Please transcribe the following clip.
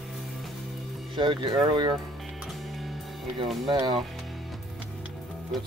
Showed you earlier. We're gonna now put